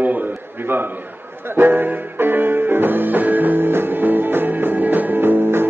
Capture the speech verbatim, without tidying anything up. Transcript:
Water, Rivania.